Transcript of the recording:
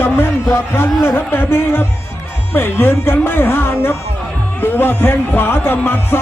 จะแม่นกว่ากันเลยครับแบบนี้ครับ ไม่ยืนกันไม่ห่างครับ ดูว่าแข้งขวากับหมัดซ้าย